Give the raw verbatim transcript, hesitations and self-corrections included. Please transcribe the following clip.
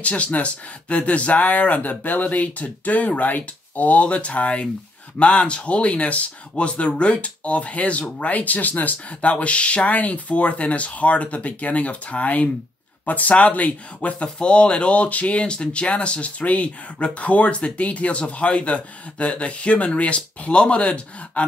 Righteousness, the desire and ability to do right all the time. Man's holiness was the root of his righteousness that was shining forth in his heart at the beginning of time. But sadly, with the fall, it all changed, and Genesis three records the details of how the, the, the human race plummeted and